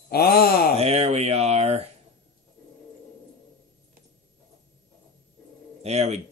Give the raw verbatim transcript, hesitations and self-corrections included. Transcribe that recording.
Ah! There we are. There we